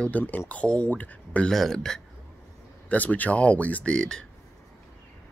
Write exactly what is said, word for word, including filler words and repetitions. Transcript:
Them in cold blood. That's what you always did.